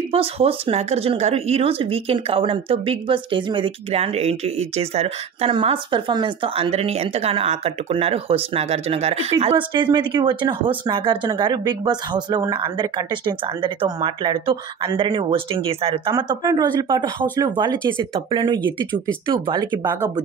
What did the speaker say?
Big boss host Nagarjuna గారు ఈ రోజు వీకెండ్ కావడంతో big boss stage మీదకి గ్రాండ్ ఎంట్రీ ఇచ్చేశారు. తన మాస్ పెర్ఫార్మెన్స్ తో అందరినీ ఎంతగానో ఆకట్టుకున్నారు హోస్ట్ నాగార్జున గారు. Big boss stage మీదకి వచ్చిన హోస్ట్ నాగార్జున గారు big boss house లో ఉన్న అందరి కంటెస్టెంట్స్ అందరితో మాట్లాడుతూ అందరినీ హోస్టింగ్ చేశారు. తమ తప్పుల రోజుల పాటు హౌస్ లో వాళ్ళు చేసే తప్పులను ఎత్తి చూపిస్తూ వాళ్ళకి బాగా బుద్ధి.